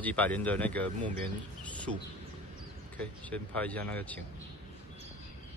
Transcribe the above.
几百年的那个木棉树，OK，先拍一下那个景。